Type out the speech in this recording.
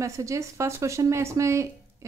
Messages. First question में इसमें।